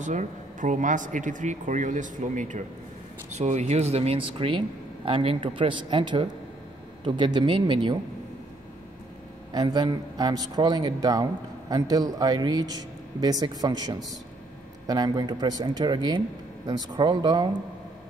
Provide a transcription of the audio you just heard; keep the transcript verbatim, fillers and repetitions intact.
ProMass eighty-three Coriolis flow meter. So here's the main screen. I'm going to press enter to get the main menu, and then I'm scrolling it down until I reach basic functions. Then I'm going to press enter again, then scroll down.